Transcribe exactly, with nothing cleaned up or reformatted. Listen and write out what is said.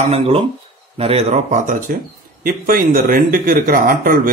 காரணங்களும் நிறைய தடவை பார்த்தாச்சு. இப்ப இந்த ரெண்டுக்கு இருக்கிற ஆற்றல்.